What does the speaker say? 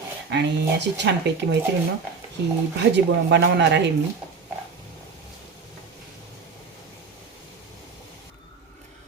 आणि अशी छानपैकी मैत्रिणींनो ही भाजी बनवणार आहे मी.